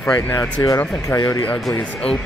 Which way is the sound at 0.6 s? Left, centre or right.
Left.